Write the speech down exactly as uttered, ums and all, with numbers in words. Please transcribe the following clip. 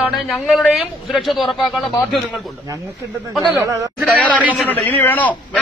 ഞങ്ങളുടെയും സുരക്ഷിതത്വം ഉറപ്പാക്കാനുള്ള ബാധ്യത നിങ്ങൾക്കുണ്ട്. ഞങ്ങൾക്കുണ്ടെന്ന്. ഉണ്ടല്ലോ. തയ്യാറാക്കിയിട്ടുണ്ട്. ഇനി വേണോ?